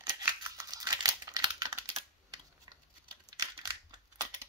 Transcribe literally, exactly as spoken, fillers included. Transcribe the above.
(no speech)